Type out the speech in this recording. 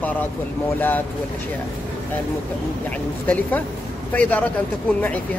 المطارات والمولات والأشياء يعني المختلفة. فإذا أردت أن تكون معي في.